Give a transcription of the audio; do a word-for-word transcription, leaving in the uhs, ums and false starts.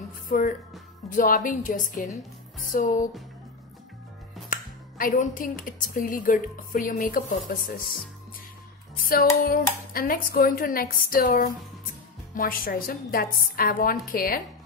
For absorbing your skin. So I don't think it's really good for your makeup purposes. So, and next going to next uh, moisturizer, that's Avon Care.